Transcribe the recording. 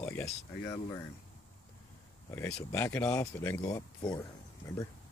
I guess. I gotta learn. Okay, so back it off and then go up 4. Remember?